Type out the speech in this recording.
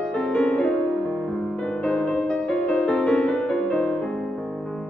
(no speech)